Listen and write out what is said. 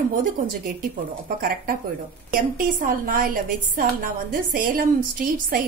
போது கொஞ்சம் கெட்டி போடும், அப்ப கரெக்டா போயிடும். எம்டி சால்னா இல்ல வெஜ் சால்னா வந்து சேலம் ஸ்ட்ரீட் சைடு.